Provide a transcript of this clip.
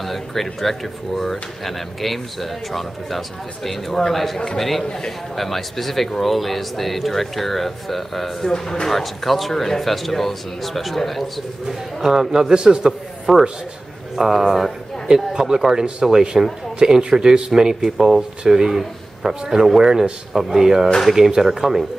I'm the creative director for the Pan Am Games, Toronto 2015, the organizing committee. My specific role is the director of arts and culture and festivals and special events. Now this is the first public art installation to introduce many people to the perhaps an awareness of the games that are coming.